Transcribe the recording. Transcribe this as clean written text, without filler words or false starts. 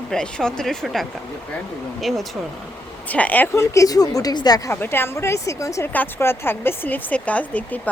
প্রায় 1700 টাকা। এ হচ্ছে ওড়না। আচ্ছা, এখন কিছু বুটিক্স দেখাবো। এটা এমব্রয়ডারি সিকোয়েন্সের কাজ করা থাকবে, স্লিভসের কাজ দেখতেই।